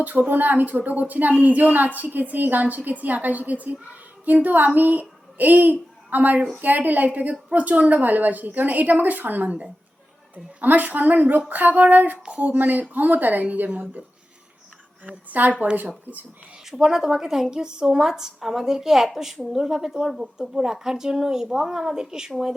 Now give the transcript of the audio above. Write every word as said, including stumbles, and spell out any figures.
ছোটো না, আমি ছোট করছি না, আমি নিজেও নাচ শিখেছি, গান শিখেছি, আঁকা শিখেছি, কিন্তু আমি এই আমার ক্যারাটে লাইফটাকে প্রচণ্ড ভালোবাসি, কারণ এটা আমাকে সম্মান দেয়, আমার সম্মান রক্ষা করার খুব মানে ক্ষমতা দেয় নিজের মধ্যে, তারপরে সব কিছু। সুপর্ণা, তোমাকে thank you so much আমাদেরকে এত সুন্দরভাবে তোমার বক্তব্য রাখার জন্য এবং আমাদেরকে সময়।